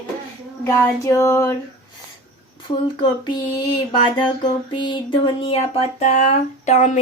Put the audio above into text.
গাজর, ফুলকপি, বাঁধাকপি, ধনিয়া পাতা, টমেটো।